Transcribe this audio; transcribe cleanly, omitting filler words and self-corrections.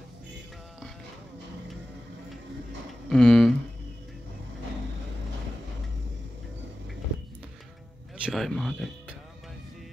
Joy Mahadev.